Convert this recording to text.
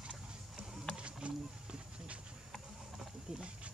ទៀត។